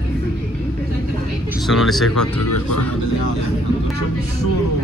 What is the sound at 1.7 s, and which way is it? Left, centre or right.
Speech, centre.